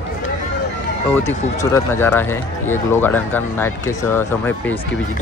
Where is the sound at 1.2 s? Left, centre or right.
Centre.